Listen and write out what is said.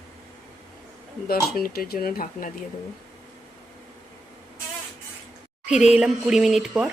10 মিনিটের জন্য ঢাকনা দিয়ে দেবো। ফিরে এলাম 20 মিনিট পর।